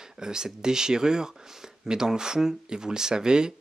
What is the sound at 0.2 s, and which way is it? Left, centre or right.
Speech, centre.